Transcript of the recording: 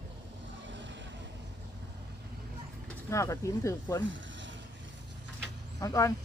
นอกกระถินถือฝน อ่อนๆ